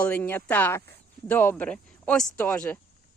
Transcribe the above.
Так, добре. Ось теж.